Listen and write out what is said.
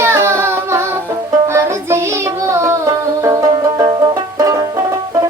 আমার জীবন।